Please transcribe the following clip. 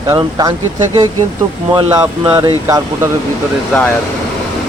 কারণ টাঙ্কি থেকেই কিন্তু ময়লা আপনার এই কার্বোরেটরের ভিতরে যায় আর কি।